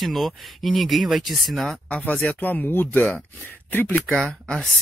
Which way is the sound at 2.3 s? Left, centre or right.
Left.